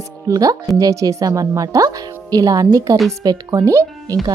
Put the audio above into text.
పీస్ఫుల్గా ఎంజాయ్ చేసామన్నమాట. ఇలా అన్ని కర్రీస్ పెట్టుకొని ఇంకా.